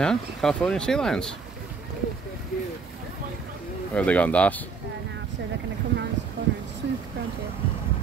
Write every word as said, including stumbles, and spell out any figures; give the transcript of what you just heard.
Yeah, California sea lions. Where have they gone, Das? Uh, now, so they're going to come round this corner and swoop round here.